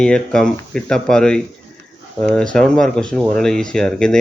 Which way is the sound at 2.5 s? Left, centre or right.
Centre.